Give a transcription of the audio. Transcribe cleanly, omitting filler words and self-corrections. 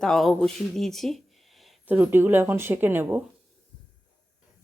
তাওয়াও বসিয়ে দিয়েছি। তো রুটিগুলো এখন সেঁকে নেব।